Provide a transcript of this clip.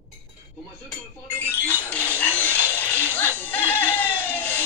同埋想再花多啲時間。